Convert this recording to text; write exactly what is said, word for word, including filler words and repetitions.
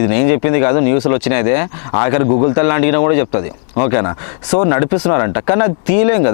ఇది నేను చెప్పింది కాదు, న్యూస్లో వచ్చినదే. ఆఖరి గూగుల్ తల్లి అడిగినా కూడా చెప్తుంది, ఓకేనా? సో నడిపిస్తున్నారంట, కానీ అది తీయలేం కదా.